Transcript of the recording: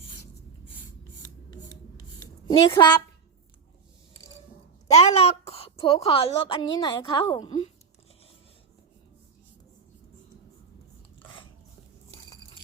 นี่ครับ แล้วเราผมขอลบอันนี้หน่อยครับผม